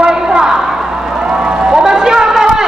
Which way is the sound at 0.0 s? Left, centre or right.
Right.